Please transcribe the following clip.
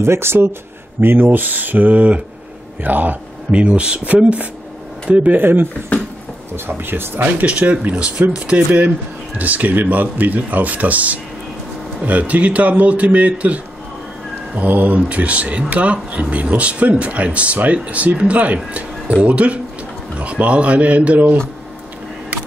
Wechsel, minus 5 dBm. Das habe ich jetzt eingestellt, minus 5 dBm. Und jetzt gehen wir mal wieder auf das Digital Multimeter. Und wir sehen da minus 5, 1, 2, 7, 3. Oder nochmal eine Änderung.